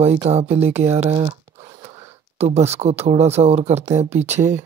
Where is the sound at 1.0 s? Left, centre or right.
Centre.